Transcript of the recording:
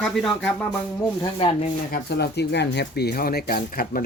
ครับพี่น้องครับมาเบิ่งมุมทางด้านหนึ่งนะครับสำหรับทีมงานแฮปปี้เฮาในการคัดเม